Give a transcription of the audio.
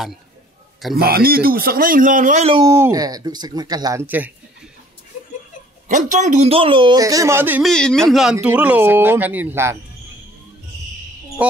Kan mahni duhsakna inhlan ngai lo. Duhsakna ka hlan che. Kan tang dun dawn lo, keimahni mi in min hlan tur alawm. Kan inhlan.